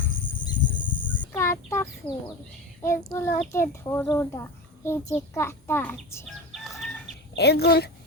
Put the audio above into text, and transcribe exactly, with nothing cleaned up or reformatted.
কাঁটা ফুল, এগুলোতে ধরো না, এই যে কাঁটা আছে এগুলো।